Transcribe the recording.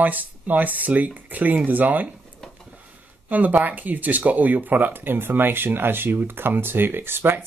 Nice, sleek, clean design. On the back, you've just got all your product information as you would come to expect.